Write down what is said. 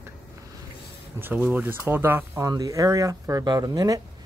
And so we will just hold off on the area for about a minute.